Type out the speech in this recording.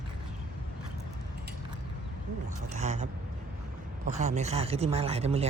โอ้ เข้าท่าครับ พ่อค้าแม่ค้าคือที่มาหลายแต่มื้อแลง